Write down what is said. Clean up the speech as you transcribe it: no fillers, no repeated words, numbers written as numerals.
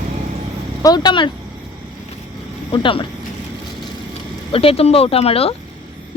ಊಟ ಮಾಡು, ಊಟ ಮಾಡು, ಹೊಟ್ಟೆ ತುಂಬ ಊಟ ಮಾಡು.